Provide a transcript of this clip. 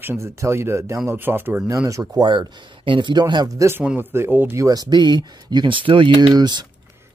That tell you to download software. None is required. And if you don't have this one with the old USB, you can still use